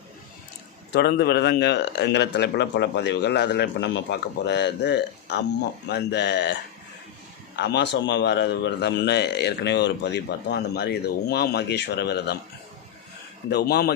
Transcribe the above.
தொடர்ந்து விரதங்கள்ங்கிற தலைப்பில் பல பதிவுகள். அதில் இப்போ நம்ம பார்க்க போகிறது அந்த அம்மா சோமவார விரதம்னு ஏற்கனவே ஒரு பதிவு பார்த்தோம். அந்த மாதிரி இது உமா மகேஸ்வர விரதம். இந்த உமா